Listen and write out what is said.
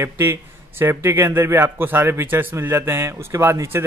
Safety के अंदर भी आपको सारे फीचर्स मिल जाते हैं। उसके बाद नीचे।